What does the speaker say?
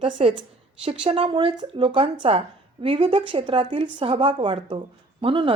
तसेच शिक्षणामुळेच लोकांचा विविध क्षेत्रातील सहभाग वाढतो. म्हणूनच.